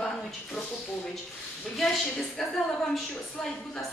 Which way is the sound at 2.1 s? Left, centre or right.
Centre.